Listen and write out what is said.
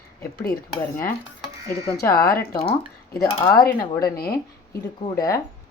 எப்படி இருக்குது பாருங்கள். இது கொஞ்சம் ஆறட்டும். இது ஆறின உடனே இது கூட.